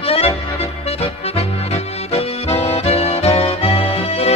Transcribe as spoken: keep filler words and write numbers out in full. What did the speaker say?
(no speech)